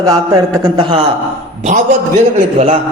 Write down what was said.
ಆಗ್ತಾ ಇರತಕ್ಕಂತಹ ಭಾವೋದ್ವೇಗಗಳಿದ್ವಲ್ಲ.